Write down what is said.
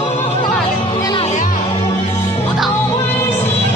舞蹈。